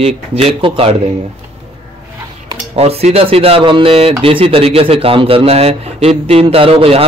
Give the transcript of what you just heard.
ये जैक को काट देंगे और सीधा सीधा अब हमने देसी तरीके से काम करना है। इन तीन तारों को यहाँ।